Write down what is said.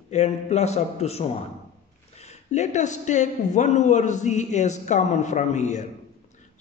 and plus up to so on. Let us take 1 over z as common from here.